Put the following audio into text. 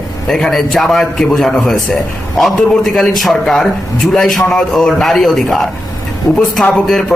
এখানে জামায়াতকে বোঝানো হয়েছে। অন্তর্বর্তীকালীন সরকার, জুলাই সনদ ও নারী অধিকার। উপস্থাপকের।